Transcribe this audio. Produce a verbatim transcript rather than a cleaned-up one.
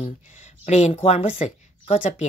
เปลี่ยนความรู้สึกก็จะเปลี่ยน